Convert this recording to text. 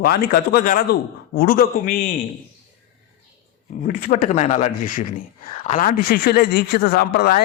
వాని కతుకగలదు ఉడుగకుమి. విడిచిపెట్టకు నాయన అలాంటి శిష్యుల్ని. అలాంటి శిష్యులే దీక్షిత సాంప్రదాయ.